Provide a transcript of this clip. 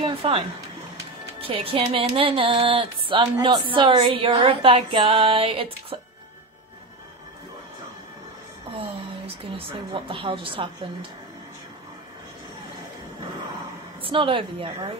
Doing fine. Kick him in the nuts. I'm not sorry, you're a bad guy. It's oh, I was gonna say what the hell just happened. It's not over yet, right?